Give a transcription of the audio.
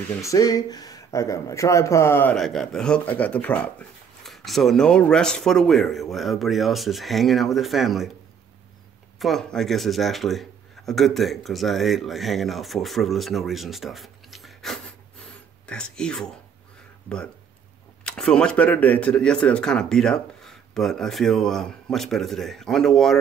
You can see, I got my tripod, I got the hook, I got the prop. So no rest for the weary, while everybody else is hanging out with their family. Well, I guess it's actually a good thing, because I hate like hanging out for frivolous, no reason stuff. That's evil. But I feel much better today. Yesterday I was kind of beat up, but I feel much better today. On the water.